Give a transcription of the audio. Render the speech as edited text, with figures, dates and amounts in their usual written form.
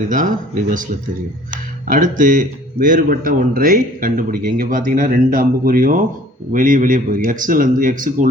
தான் ரிவர்ஸில் தெரியும். அடுத்து வேறுபட்ட ஒன்றை கண்டுபிடிக்க. இங்கே பார்த்தீங்கன்னா ரெண்டு அம்புக்குறியும் வெளியே வெளியே போயிருக்கு. எக்ஸுலேருந்து எக்ஸுக்கு.